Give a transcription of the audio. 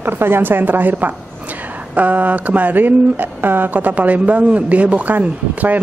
Pertanyaan saya yang terakhir, Pak. Kemarin Kota Palembang dihebohkan tren.